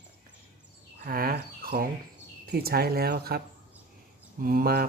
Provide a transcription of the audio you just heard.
หาของที่ใช้แล้วครับ มา